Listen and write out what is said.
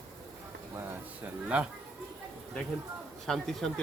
মাশাআল্লাহ, দেখেন শান্তি শান্তি।